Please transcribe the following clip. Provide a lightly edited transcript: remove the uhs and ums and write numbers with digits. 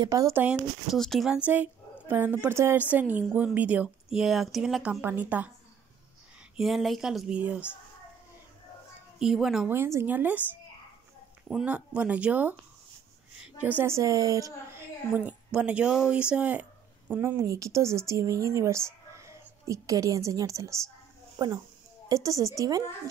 De paso también suscríbanse para no perderse ningún video y activen la campanita y den like a los videos. Y bueno, voy a enseñarles una, bueno, yo sé hacer, bueno, yo hice unos muñequitos de Steven Universe y quería enseñárselos. Bueno, este es Steven.